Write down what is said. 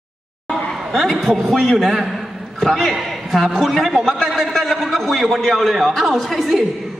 นี่ผมคุยอยู่นะ ครับ นี่ ครับ คุณให้ผมมาเต้นเต้นเต้นแล้วคุณก็คุยอยู่คนเดียวเลยเหรอ อ้าวใช่สิ